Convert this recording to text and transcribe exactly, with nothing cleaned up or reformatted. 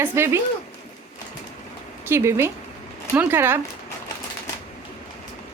Baby, কি baby, মন খারাপ?